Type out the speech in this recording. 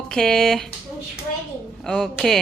Okay. I'm shredding. Okay.